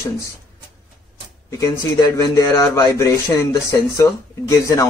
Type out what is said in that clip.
You can see that when there are vibration in the sensor, it gives an